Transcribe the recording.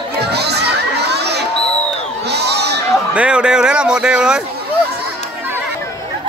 Đều đều, đấy là một đều thôi.